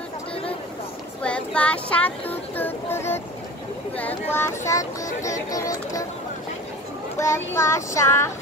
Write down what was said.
Grandpa shark do do do do. Grandpa shark do do do do do. Grandpa shark.